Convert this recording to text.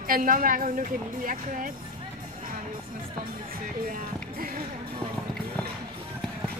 En dan waren we nog Emilia kwijt. Ja, die was met stand zeker. Ja.